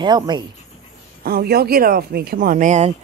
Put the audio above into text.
Help me. Oh, y'all get off me. Come on, man.